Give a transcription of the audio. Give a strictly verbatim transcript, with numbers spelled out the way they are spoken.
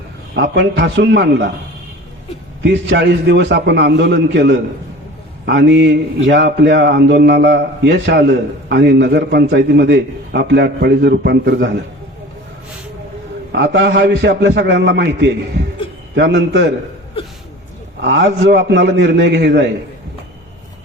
आपण ठासून मांडला. तीस चाळीस दिवस आपण आंदोलन केलं आणि ह्या आपल्या आंदोलनाला यश आलं आणि नगरपंचायतीमध्ये आपल्या आटपाडीचं रूपांतर झालं. आता हा विषय आपल्या सगळ्यांना माहिती आहे. त्यानंतर आज जो आपणाला निर्णय घ्यायचा आहे.